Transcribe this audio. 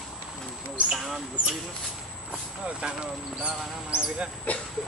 លោកតាមព្រីនតាមដល់ណាមកវា។